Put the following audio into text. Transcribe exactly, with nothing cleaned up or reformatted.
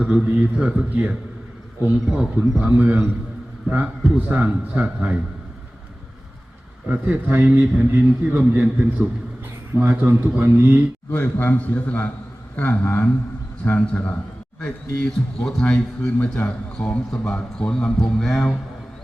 ดุดีเทิดพระเกียรติ องค์พ่อขุนผาเมือง พระผู้สร้างชาติไทย ประเทศไทยมีแผ่นดินที่ร่มเย็นเป็นสุข มาจนทุกวันนี้ด้วยความเสียสละกล้าหาญชาญฉลาด ได้ตีสุโขทัยคืนมาจากขอมสบาดโขนลำพงแล้ว